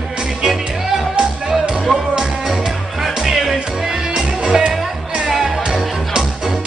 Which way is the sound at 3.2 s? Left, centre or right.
Centre.